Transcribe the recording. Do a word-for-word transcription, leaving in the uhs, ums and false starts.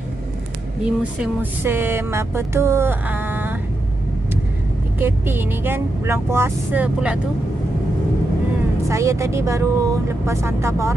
Di musim-musim apa tu, uh, P K P ni kan, bulan puasa pula tu. Hmm, saya tadi baru lepas hantar barang.